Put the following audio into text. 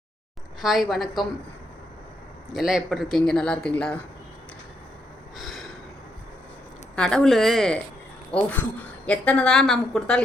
Hi, வணக்கம். எல்லாம் எப்படி இருக்கீங்க? நல்லா இருக்கீங்களா? கடவுள் ஓ எத்தனை தான் நமக்கு கொடுத்தாலும்.